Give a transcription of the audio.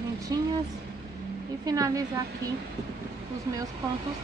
Correntinhas e finalizar aqui os meus pontos.